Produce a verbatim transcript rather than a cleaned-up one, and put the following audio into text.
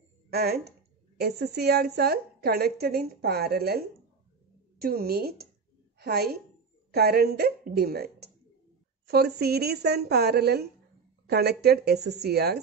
And S C Rs are connected in parallel to meet high current demand. For series and parallel connected S C Rs,